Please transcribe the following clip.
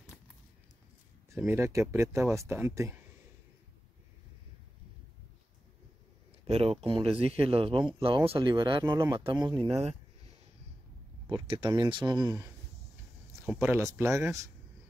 Se mira que aprieta bastante. Pero como les dije, la vamos a liberar, no la matamos ni nada, porque también son para las plagas.